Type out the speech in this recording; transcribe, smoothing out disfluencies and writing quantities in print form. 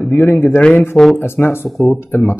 During the rainfall، أثناء سقوط المطر.